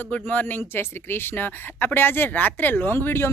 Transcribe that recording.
Good morning, જય શ્રી કૃષ્ણ. આપણે આજે રાત્રે લોંગ વિડીયો.